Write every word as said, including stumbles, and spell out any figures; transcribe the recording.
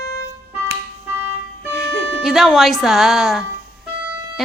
இதான் வாய்ஸா?